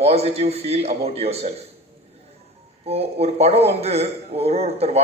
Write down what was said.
Positive feel about yourself. இப்போ ஒரு படம் வந்து ஒருத்தர்.